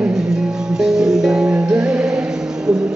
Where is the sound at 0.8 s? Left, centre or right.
Centre.